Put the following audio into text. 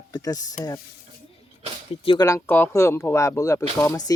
เป็นตาแซ่บ พี่จิ๋วกำลังกอเพิ่ม เพราะว่าบ่เอื้อไปกอมา